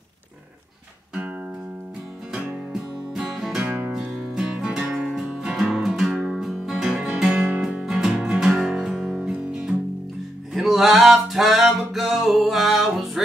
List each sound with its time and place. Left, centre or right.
2.7 s music: centre
3.6 s music: right
3.9 s music: centre
10.5 s music: centre